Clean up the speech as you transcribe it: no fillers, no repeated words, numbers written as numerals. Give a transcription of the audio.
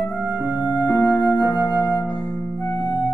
(no speech)